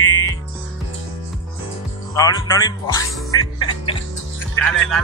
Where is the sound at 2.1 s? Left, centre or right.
Centre.